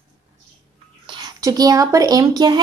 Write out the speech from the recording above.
चूंकि यहाँ पर m क्या है?